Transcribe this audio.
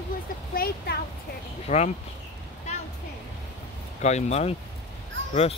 Was the play fountain. Ramp. Fountain. Caimán.